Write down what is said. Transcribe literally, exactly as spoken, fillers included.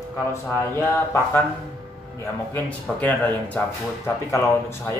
Kalau saya pakan ya mungkin sebagian ada yang cabut, tapi kalau untuk saya